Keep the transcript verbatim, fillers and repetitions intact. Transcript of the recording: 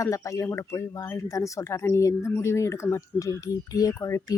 அந்த பையன் கூட போய் வாழுன்னு தானே சொல்கிறாங்க. நீ எந்த முடிவும் எடுக்க மாட்டேன்றேடி, இப்படியே குழப்பி.